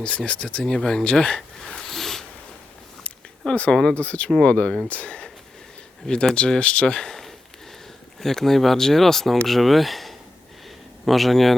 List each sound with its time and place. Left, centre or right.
0.0 s speech: left
1.4 s a sound: centre
3.7 s speech: centre
3.9 s speech: left
8.2 s speech: centre